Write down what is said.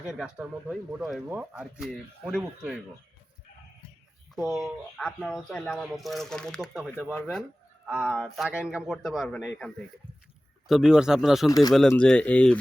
আগের গাছটার মতোই মোটা হইব আর কি, পরিপুক্ত হইব। তো আপনারাও চাইলে আমার মতো এরকম উদ্যোক্তা হইতে পারবেন আর টাকা ইনকাম করতে পারবেন এইখান থেকে। তো ভিউয়ার্স, আপনারা শুনতেই পেলেন যে এই।